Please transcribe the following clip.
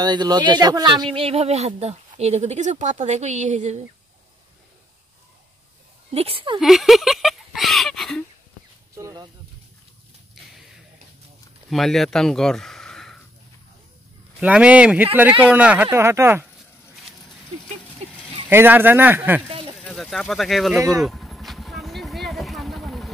লজ্জা দেখো আমি এইভাবে হাত দাও, এই দেখো, দেখেছো পাতা দেখো ইয়ে হয়ে যাবে, দেখছো? মালিয়াতান গড়। লামিম হিটলারি করো না, হাঁটো হাঁটো। এই আর যায় না, চা পাতা খেয়ে বললো গরু।